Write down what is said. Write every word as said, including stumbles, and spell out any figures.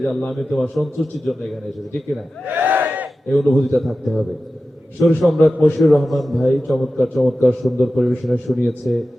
আল্লাহ, আমি তোমার সন্তুষ্টির জন্য এখানে এসেছি, ঠিক কিনা? এই অনুভূতিটা থাকতে হবে। সুর সম্রাট মশিউর রহমান ভাই চমৎকার চমৎকার সুন্দর পরিবেশনা শুনিয়েছে।